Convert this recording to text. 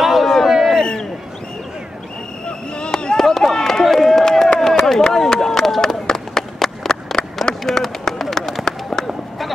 ちょっと。